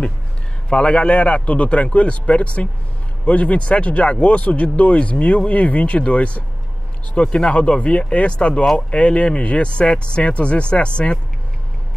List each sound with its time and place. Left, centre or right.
0.7 s speech: left